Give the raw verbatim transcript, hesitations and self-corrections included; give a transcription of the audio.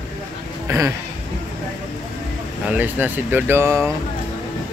Alis na si Dodong.